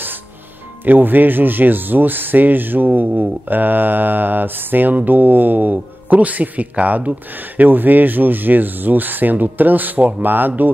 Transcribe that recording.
Eu vejo Jesus sendo crucificado, eu vejo Jesus sendo transformado.